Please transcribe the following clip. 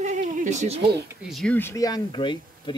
This is Hulk. He's usually angry, but